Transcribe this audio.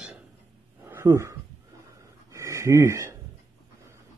Whew. Phew.